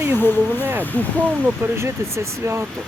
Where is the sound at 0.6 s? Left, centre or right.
Right.